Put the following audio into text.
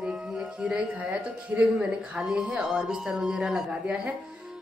देख रही है खीरा ही खाया है, तो खीरे भी मैंने खा लिए हैं और बिस्तर वगैरह लगा दिया है।